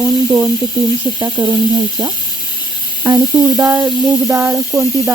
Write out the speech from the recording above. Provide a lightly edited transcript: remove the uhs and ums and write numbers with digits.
2 ते 3 शिट्ट्या करून घ्यायच्या. आणि तूर डाळ, मूग डाळ, कोणती डाळ.